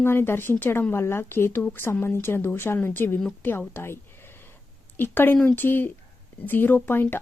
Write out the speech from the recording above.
దర్శించడం వల్ల కేతువుకు సంబంధించిన దోషాల నుంచి విముక్తి అవుతాయి. ఇక్కడి నుంచి 0.